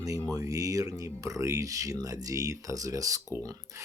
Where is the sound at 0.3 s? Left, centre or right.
Right.